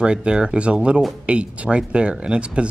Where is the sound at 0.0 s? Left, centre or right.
Right.